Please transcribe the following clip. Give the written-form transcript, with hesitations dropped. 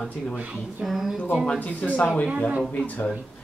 环境的问题。如果环境是稍微比较多灰尘。